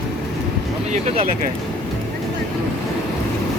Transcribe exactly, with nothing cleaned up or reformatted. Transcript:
मग एकच आलं काय?